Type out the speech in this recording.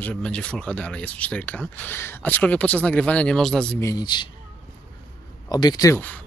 Że będzie Full HD, ale jest w 4K. Aczkolwiek podczas nagrywania nie można zmienić obiektywów.